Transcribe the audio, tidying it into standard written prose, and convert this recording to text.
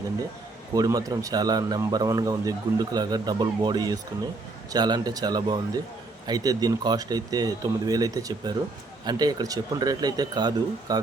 కోడి మాత్రం చాలా నెంబర్ 1గా ఉంది. గుండుకులాగా డబుల్ బాడీ వేసుకుని చాలా అంటే చాలా బాగుంది. అయితే దీని కాస్ట్ అయితే 9,000 అయితే చెప్పారు. అంటే ఇక్కడ చెప్పిన రేట్లు అయితే కాదు.